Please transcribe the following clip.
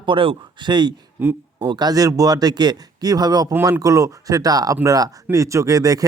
পরেও সেই কাজের বুয়াটাকে কীভাবে অপমান করলো সেটা আপনারা নিজ চোখে দেখে।